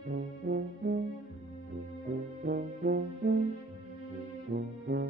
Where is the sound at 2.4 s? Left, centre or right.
Right.